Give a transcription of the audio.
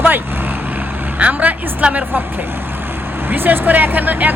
ভাই, আমরা ইসলামের পক্ষে, বিশেষ করে এখানে।